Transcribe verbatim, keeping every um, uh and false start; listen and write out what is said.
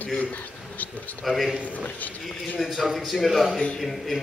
You, I mean, isn't it something similar in, in, in